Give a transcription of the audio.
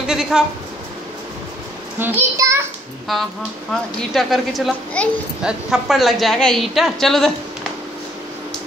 के दिखाओ। हाँ हाँ हाँ, ईटा करके चला, थप्पड़ लग जाएगा ईटा। चलो उधर।